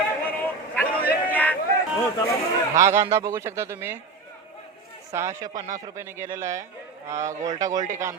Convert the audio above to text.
9.5, 9.5, 1 50. हा कांदा बघू शकता तुम्ही, 650 रुपयाने गेलेला आहे. गोल्टा गोल्टी कांदा.